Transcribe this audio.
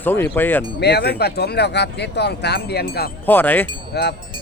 สมอีกไปอัน แม่มันผสมแล้วครับเจ็ดต้อง3 เดือนครับ พ่อไหน ครับ